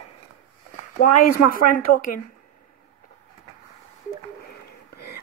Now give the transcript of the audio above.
Why is my friend talking?